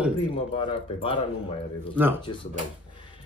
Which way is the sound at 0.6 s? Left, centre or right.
Centre.